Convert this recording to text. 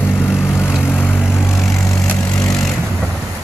(no speech)